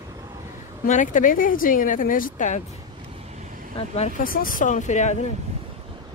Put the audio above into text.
O mar aqui tá bem verdinho, né? Tá meio agitado. Ah, tomara que faça um sol no feriado, né?